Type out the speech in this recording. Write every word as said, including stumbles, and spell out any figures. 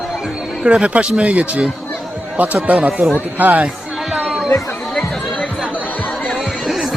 그래, 백팔십 명이겠지. 꽉 찼다고 놨더라고. Hi.